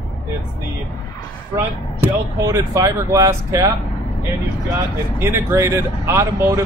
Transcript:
It's the front gel-coated fiberglass cap, and you've got an integrated automotive